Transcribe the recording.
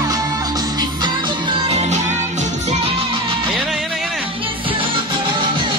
Ayan na, ayan na, ayan na.